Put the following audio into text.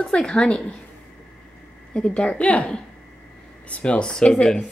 Looks like honey. Like a dark honey. It smells so good.